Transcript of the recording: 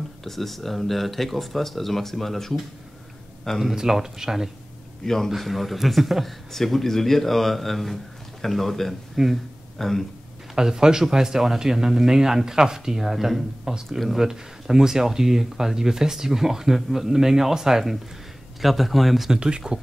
Das ist der Take-Off-Thrust, also maximaler Schub. Dann wird's laut wahrscheinlich. Ja, ein bisschen lauter. Ist ja gut isoliert, aber kann laut werden. Also Vollschub heißt ja auch natürlich eine Menge an Kraft, die halt dann ausgeübt wird. Da muss ja auch quasi die Befestigung auch eine Menge aushalten. Ich glaube, da kann man ja ein bisschen durchgucken.